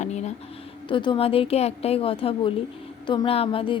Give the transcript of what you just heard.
না। তো তোমাদেরকে একটাই কথা বলি, তোমরা আমাদের।